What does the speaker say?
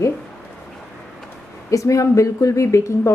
इसमें हम बिल्कुल भी बेकिंग पाउडर।